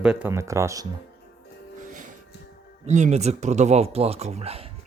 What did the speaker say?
Бита, не крашена. Німець як продавав, плакав, бля.